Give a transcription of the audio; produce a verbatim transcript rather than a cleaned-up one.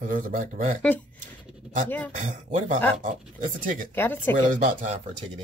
Those are back to back. I, Yeah. What if I, uh, uh, it's a ticket. Got a ticket. Well, it was about time for a ticket.